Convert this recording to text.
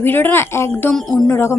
ভিডিওটা না একদম অন্যরকম।